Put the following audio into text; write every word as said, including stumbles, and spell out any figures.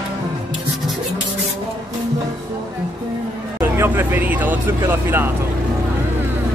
Il mio preferito, lo zucchero filato.